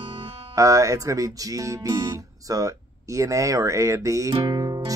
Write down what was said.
It's going to be G, B. So E and A or A and D.